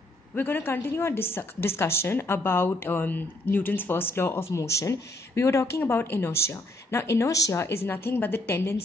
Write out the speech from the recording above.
We're going to continue our discussion about Newton's first law of motion. We were talking about inertia. Now, inertia is nothing but the tendency